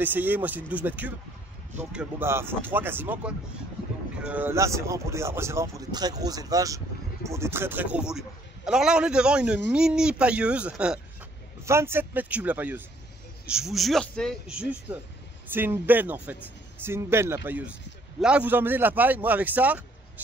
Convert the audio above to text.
Essayé, moi c'est une 12 mètres cubes, donc bon bah x3 quasiment quoi. Donc là c'est vraiment pour des, après c'est vraiment pour des très gros élevages, pour des très très gros volumes. Alors là on est devant une mini pailleuse, 27 mètres cubes la pailleuse. Je vous jure, c'est juste, c'est une benne en fait. C'est une benne la pailleuse. Là vous en mettez de la paille, moi avec ça,